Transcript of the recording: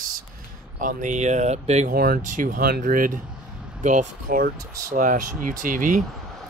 On the Bighorn 200 golf cart slash UTV.